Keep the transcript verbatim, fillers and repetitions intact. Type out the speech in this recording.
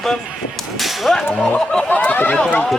เอาเป็นแต้ม